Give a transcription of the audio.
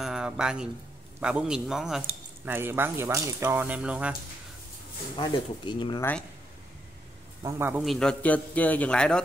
3.000, 3-4 nghìn món thôi. Này bán giờ cho anh em luôn ha. Lấy được phụ kiện gì mình lấy. Món 3-4 nghìn rồi, chưa dừng lại đó.